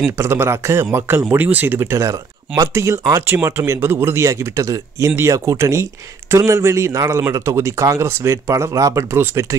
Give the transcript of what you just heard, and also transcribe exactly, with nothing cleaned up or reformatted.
பிரதமராக்க மக்கள் முடிவு செய்துவிட்டனர். மத்தியில் ஆட்சி மாற்றம் என்பது உறுதியாகிவிட்டது. இந்தியா கூட்டணி திருநெல்வேலி நாடாளுமன்ற தொகுதி காங்கிரஸ் வேட்பாளர் ராபர்ட் புரூஸ் வெற்றி.